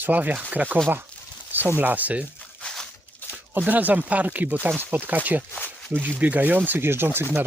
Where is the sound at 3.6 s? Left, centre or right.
Right.